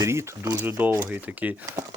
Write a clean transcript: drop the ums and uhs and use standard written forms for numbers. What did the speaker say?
Дріт дуже довгий такий.